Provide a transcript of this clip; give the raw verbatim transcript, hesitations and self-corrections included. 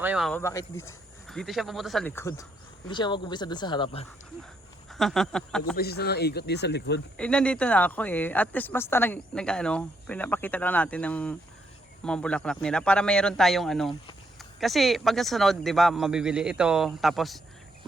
Kay mama, bakit dito? Dito siya pumunta sa likod. Hindi siya mag-umpisa doon sa harapan. Mag-umpisa siya ng ikot dito sa likod. Eh, nandito na ako eh. At least basta nag, nag ano, pinapakita lang natin ng mga bulaklak nila para mayroon tayong ano. Kasi pag sa sunod, di ba, mabibili ito. Tapos.